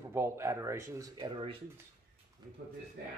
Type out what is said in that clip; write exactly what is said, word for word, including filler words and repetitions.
Bowl adorations, adorations. Let me put this down.